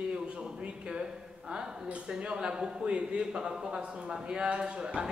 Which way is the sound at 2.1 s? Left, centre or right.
Right.